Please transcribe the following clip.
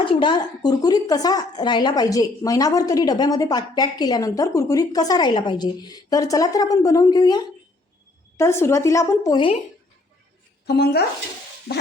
चिवडा कुरकुरीत कसा राहिला पाहिजे, महिनाभर तरी डब्यामध्ये पॅक केल्यानंतर कुरकुरीत कसा राहिला पाहिजे, तर चला तर आपण बनवून घेऊया. तर सुरुवातीला आपण पोहे खमंग.